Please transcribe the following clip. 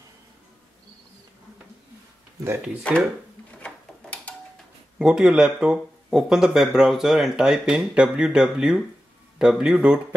That is here. Go to your laptop, open the web browser and type in www.pan.